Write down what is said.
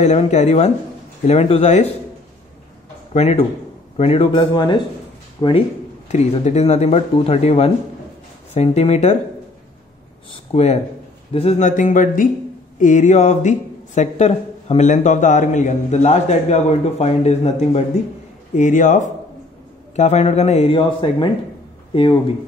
11 carry 1, 11 2 is 22, 22 plus 1 is 23. So that is nothing but 231 centimeter square. This is nothing but the area of the sector. हमें length of the arc मिल गया. The last that we are going to find is nothing but the area of, क्या find out करना है, area of segment AOB.